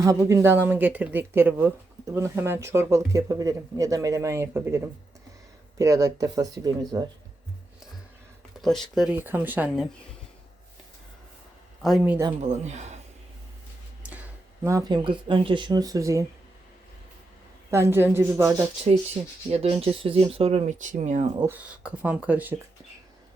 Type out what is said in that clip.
Aha, bugün de anamın getirdikleri bu. Bunu hemen çorbalık yapabilirim ya da melemen yapabilirim. Bir adet de fasulyemiz var. Bulaşıkları yıkamış annem. Ay, midem bulanıyor. Ne yapayım kız? Önce şunu süzeyim. Bence önce bir bardak çay içeyim. Ya da önce süzeyim sonra mı içeyim ya? Of, kafam karışık.